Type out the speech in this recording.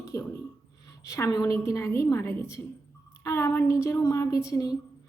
কেউ নেই। স্বামী অনেক দিন আগেই মারা গেছেন, আর আমার নিজেরও মা বেঁচে নেই।